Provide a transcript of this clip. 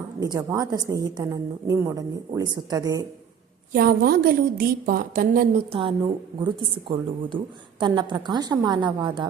ನಿಜವಾದ ಸ್ನೇಹಿತನನ್ನು ನಿಮ್ಮೊಡನೆ ಉಳಿಸುತ್ತದೆ. ಯಾವಾಗಲೂ ದೀಪ ತನ್ನನ್ನು ತಾನು ಗುರುತಿಸಿಕೊಳ್ಳುವುದು ತನ್ನ ಪ್ರಕಾಶಮಾನವಾದ.